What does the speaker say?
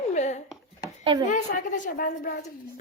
Mi? Evet. Neyse arkadaşlar, ben de birazcık.